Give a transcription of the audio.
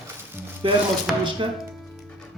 Термокружка.